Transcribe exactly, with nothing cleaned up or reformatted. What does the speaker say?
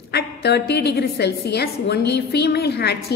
At thirty degree Celsius, only female hatchling.